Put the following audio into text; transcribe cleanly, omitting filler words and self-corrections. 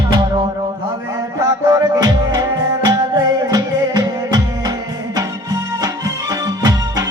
કરો, હવે ઠાકોર ઘેર જઈએ.